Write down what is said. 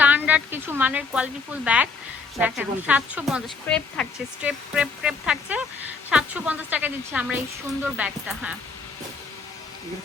Standard কিছু মানের কোয়ালিটিফুল bag দেখেন, 750। ক্রেপ থাকছে, step crepe crepe থাকছে। 750 টাকা দিচ্ছি আমরা এই সুন্দর ব্যাগটা। হ্যাঁ।